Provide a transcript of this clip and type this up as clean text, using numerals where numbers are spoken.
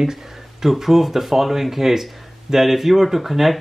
To prove the following case, that if you were to connect